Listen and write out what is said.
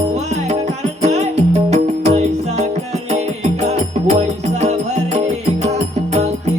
वाय का कारण काय? जैसा करेगा वैसा भरेगा. आखिर.